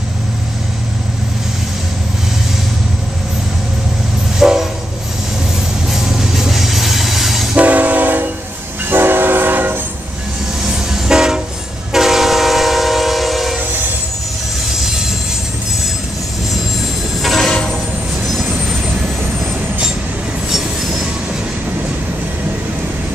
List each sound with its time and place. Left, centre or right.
4.4 s train: centre
5.9 s train: centre
7.5 s train: right
10.6 s train: centre
17.2 s music: centre
20.4 s train: centre